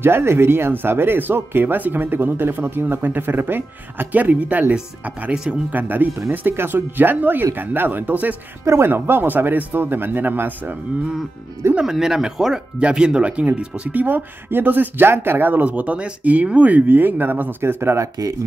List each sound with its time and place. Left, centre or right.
0.0 s speech: right
5.3 s speech: centre
5.7 s speech: right
8.6 s speech: right
11.8 s speech: centre
13.9 s speech: right